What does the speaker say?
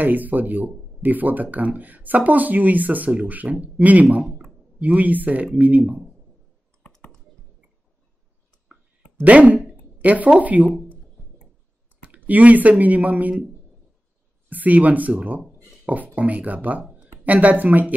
For u before the come. Suppose u is a solution, minimum, u is a minimum. Then f of u, u is a minimum in C10 of omega bar, and that's my